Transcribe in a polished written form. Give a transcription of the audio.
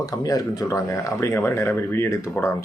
கம்மியாக இருக்குன்னு சொல்கிறாங்க அப்படிங்கிற மாதிரி நிறைய பேர் வீடியோ எடுத்து போட ஆரம்பிச்சாங்க.